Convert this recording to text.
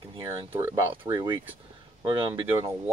Here in about 3 weeks. We're going to be doing a